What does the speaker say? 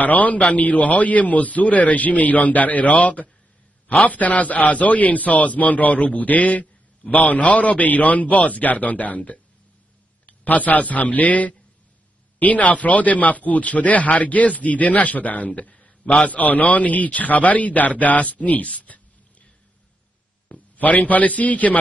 و نیروهای مزدور رژیم ایران در عراق 7 تن از اعضای این سازمان را ربوده و آن‌ها را به ایران بازگرداندند. پس از حمله این افراد مفقود شده هرگز دیده نشدند و از آنان هیچ خبری در دست نیست. فارین پالیسی که.